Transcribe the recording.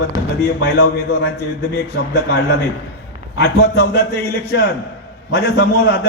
कधी महिला उमेदवारांच्या विरुद्ध मी एक शब्द काढला नाही. आठवा 14चे इलेक्शन माझ्या समोर.